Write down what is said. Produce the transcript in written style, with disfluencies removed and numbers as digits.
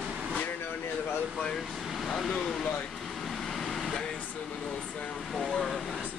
You don't know any of the other players? I know like Dane Seminole, Sam Poor.